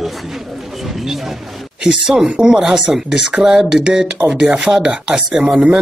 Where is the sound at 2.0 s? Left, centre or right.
Centre.